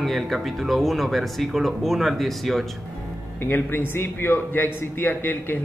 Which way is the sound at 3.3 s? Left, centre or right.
Left.